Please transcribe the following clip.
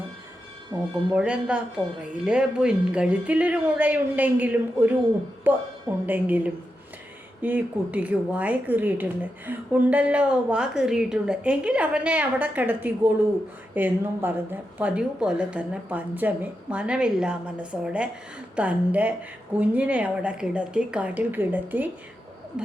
നോക്കുമ്പോഴെന്താ, പുറയിൽ പിൻകഴുത്തിലൊരു മുഴയുണ്ടെങ്കിലും ഒരു ഉപ്പ് ഉണ്ടെങ്കിലും ഈ കുട്ടിക്ക് വായ കീറിയിട്ടുണ്ട്. ഉണ്ടല്ലോ, വാ കീറിയിട്ടുണ്ട്, എങ്കിൽ അവനെ അവിടെ കിടത്തിക്കോളൂ എന്നും പറഞ്ഞ് പതിവ് പോലെ തന്നെ പഞ്ചമി മനമില്ലാ മനസ്സോടെ തന്റെ കുഞ്ഞിനെ അവിടെ കിടത്തി, കാട്ടിൽ കിടത്തി.